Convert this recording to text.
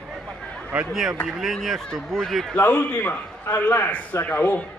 Одни объявления, что будет. La última, at last, se acabó.